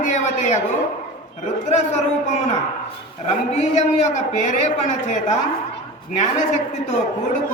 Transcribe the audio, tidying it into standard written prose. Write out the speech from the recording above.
దేవతయగు రుద్ర స్వరూపమున రంబీజము యొక్క ప్రేరేపణ చేత జ్ఞానశక్తితో.